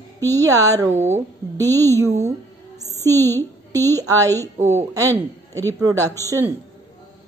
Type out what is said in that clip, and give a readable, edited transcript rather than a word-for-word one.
Production, reproduction.